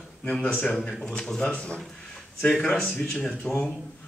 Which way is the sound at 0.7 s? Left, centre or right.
Centre.